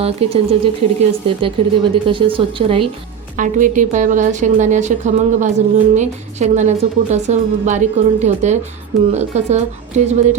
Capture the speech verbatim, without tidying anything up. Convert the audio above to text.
किचनचं जे खिडकी असते त्या खिडकीमध्ये कसे स्वच्छ राहील. आठवी टीप आहे बघा, शेंगदाणे असे खमंग भाजून घेऊन मी शेंगदाण्याचं कूट असं बारीक करून ठेवते. कसं फ्रीजमध्ये.